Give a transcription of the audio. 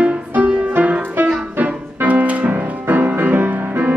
(no speech)